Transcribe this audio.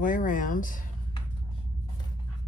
Way around.